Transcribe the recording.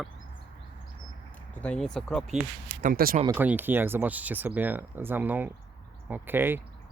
Tutaj nieco kropi. Tam też mamy koniki, jak zobaczycie sobie za mną. Ok.